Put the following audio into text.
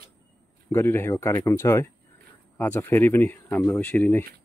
गरिरहेको कार्यक्रम छ है। आज फेरि पनि हाम्रो यसरी नै।